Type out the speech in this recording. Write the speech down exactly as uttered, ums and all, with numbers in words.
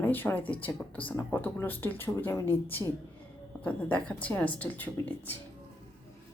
সরাইতে ইচ্ছে করতেছে না। কতগুলো স্টিল ছবি যে আমি নিচ্ছি, আপনাদের দেখাচ্ছি আর স্টিল ছবি নিচ্ছি।